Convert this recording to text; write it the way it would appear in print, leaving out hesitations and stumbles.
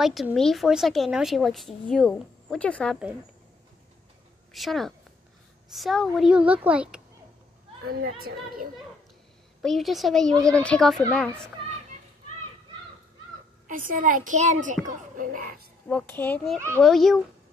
Liked me for a second, and now she likes you. What just happened? Shut up. So, what do you look like? I'm not telling you. But you just said that you were going to take off your mask. I said I can take off my mask. Well, can it? Will you?